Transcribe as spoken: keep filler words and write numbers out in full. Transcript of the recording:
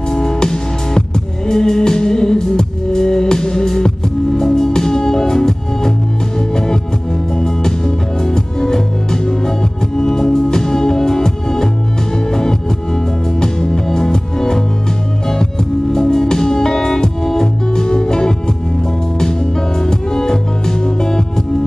Isn't it?